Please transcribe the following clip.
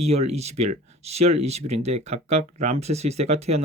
2월 20일, 10월 20일인데 각각 람세스 2세가 태어난